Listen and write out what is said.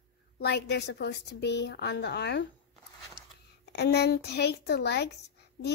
like they're supposed to be on the arm. And then take the legs.